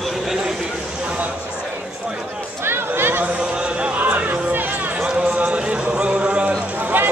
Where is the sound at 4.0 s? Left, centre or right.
Right.